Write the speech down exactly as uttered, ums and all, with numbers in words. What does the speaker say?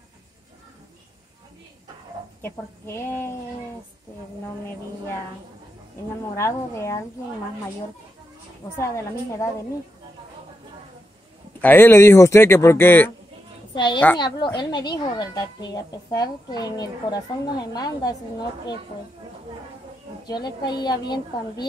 Que por qué este, no me había enamorado de alguien más mayor, o sea, de la misma edad de mí. A él le dijo usted que por qué... O sea, él ah. me habló, él me dijo, ¿verdad? Que a pesar que en el corazón no se manda, sino que pues yo le caía bien también.